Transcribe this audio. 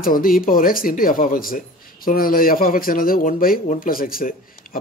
Answer வந்து e power x into f of x. So அதில் F of X என்னது? 1 by 1 plus x.